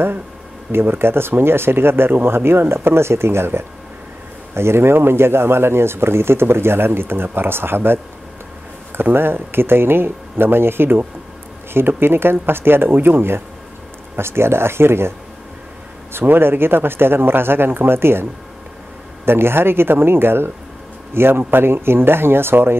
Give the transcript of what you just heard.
Dia berkata, semenjak saya dengar dari Ummu Habibah, tidak pernah saya tinggalkan. Nah, jadi memang menjaga amalan yang seperti itu berjalan di tengah para sahabat. Karena kita ini namanya hidup. Hidup ini kan pasti ada ujungnya, pasti ada akhirnya. Semua dari kita pasti akan merasakan kematian. Dan di hari kita meninggal, yang paling indahnya seorang